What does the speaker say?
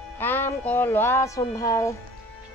কাম কৰ, ল'ৰা চম্ভাল।